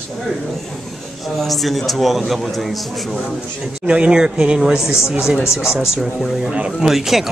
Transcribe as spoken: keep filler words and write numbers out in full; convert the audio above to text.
I still need to work on a couple of things for sure. You know, in your opinion, was this season a success or a failure? Well, you can't.